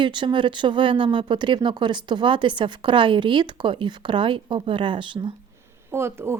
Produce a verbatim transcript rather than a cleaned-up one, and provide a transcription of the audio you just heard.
Діючими речовинами потрібно користуватися вкрай рідко і вкрай обережно. От у